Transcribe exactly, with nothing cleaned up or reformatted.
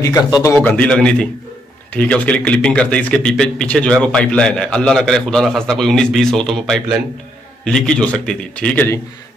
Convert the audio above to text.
करता तो वो गंदी लगनी थी, ठीक है, उसके लिए क्लिपिंग करते। इसके पीछे पीछे जो है वो पाइपलाइन है, अल्लाह ना करे खुदा ना खास्ता कोई उन्नीस बीस हो तो वो पाइपलाइन लीकेज हो सकती थी, ठीक है जी।